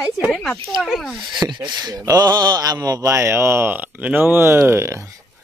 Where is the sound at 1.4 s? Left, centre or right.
Right.